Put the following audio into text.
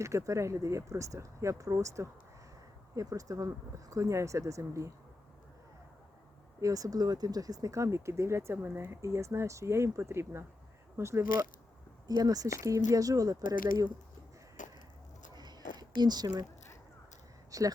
Стільки переглядів, я просто вам вклоняюся до землі. І особливо тим захисникам, які дивляться мене. І я знаю, що я їм потрібна. Можливо, я носочки їм в'яжу, але передаю іншими шляхами.